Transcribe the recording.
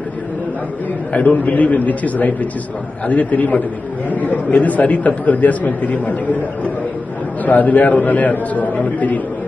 தெரியாது. I don't believe in which is right, which is wrong. அதுவே தெரிய மாட்டேங்குது. எது சரி தப்புக்கு வித்தியாசமே தெரிய மாட்டேங்குது. ஸோ அது வேற ஒரு நிலையா இருக்கு. ஸோ அதனால தெரியல.